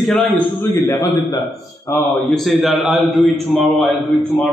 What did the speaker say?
ཁྱེད་རང་གིས་སོ་སོ་གི་ལས་ཀ་འདི་ལ། You say that I'll do it tomorrow, I'll do it tomorrow.